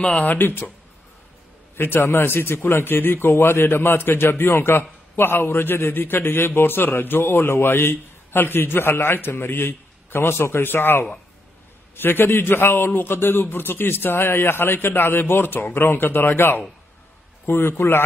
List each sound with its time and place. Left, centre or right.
0.2 s speech: left
1.8 s a man's voice: left